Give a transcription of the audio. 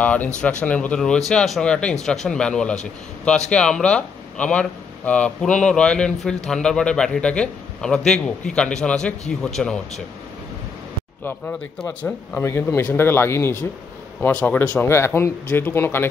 আর ইনস্ট্রাকশনের মধ্যে রয়েছে, আর সঙ্গে একটা ইনস্ট্রাকশন ম্যানুয়াল আছে। তো আজকে আমরা আমার পুরনো রয়্যাল এনফিল্ড থান্ডারবার্ডের ব্যাটারিটাকে আমরা দেখব কী কন্ডিশন আছে, কি হচ্ছে না হচ্ছে। তো আপনারা দেখতে পাচ্ছেন আমি কিন্তু মেশিনটাকে লাগিয়ে নিয়েছি আমার সকেটের সঙ্গে। এখন যেহেতু কোনো কানেকশন